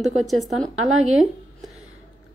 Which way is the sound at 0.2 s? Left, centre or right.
Centre.